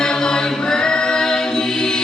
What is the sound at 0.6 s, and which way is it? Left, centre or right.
Choir, left.